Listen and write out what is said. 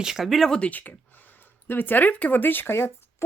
Біля водички. Дивіться, рибки, водичка, я.